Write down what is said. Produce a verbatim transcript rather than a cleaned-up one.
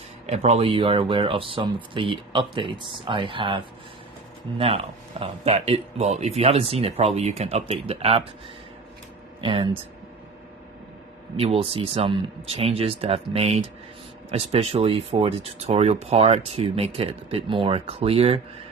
And probably you are aware of some of the updates I have now. Uh, but it well, if you haven't seen it, probably you can update the app and you will see some changes that I've made, especially for the tutorial part to make it a bit more clear.